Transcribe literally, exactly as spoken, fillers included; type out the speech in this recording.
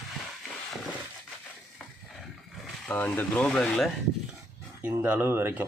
இந்த க்ரோ பேக்கில் இந்த அளவு வரைக்கும்.